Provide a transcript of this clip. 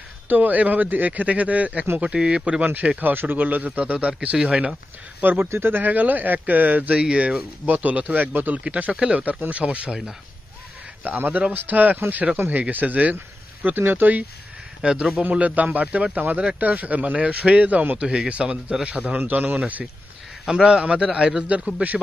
তো এভাবে খেতে খেতে এক মুখটি পরিমাণ সে খাওয়া শুরু করলো যে তাতেও তার কিছুই হয় না। পরবর্তীতে দেখা গেল এক যেই বোতল অথবা এক বোতল কীটনাশক খেলেও তার কোনো সমস্যা হয় না। তা আমাদের অবস্থা এখন সেরকম হয়ে গেছে যে প্রতিনিয়তই দ্রব্যমূল্যের দাম বাড়তে বাড়তে আমাদের একটা মানে সয়ে যাওয়ার মতো হয়ে গেছে। আমাদের যারা সাধারণ জনগণ আছি, আমরা আমাদের আয় রোজগার খুব বেশি।